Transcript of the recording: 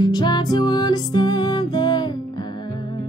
Try to understand that.